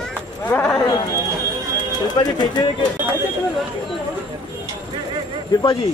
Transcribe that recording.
Shilpa ji पीछे देखिए। शिल्पा जी।